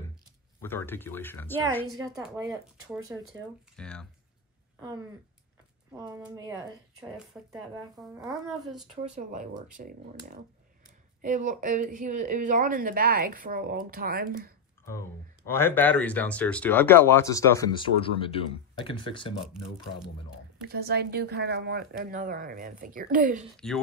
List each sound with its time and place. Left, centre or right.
0.6 s speech: centre
2.1 s speech: centre
4.7 s speech: centre
9.1 s speech: right
11.1 s speech: right
14.9 s speech: centre
19.4 s speech: centre
20.6 s speech: right
23.6 s speech: centre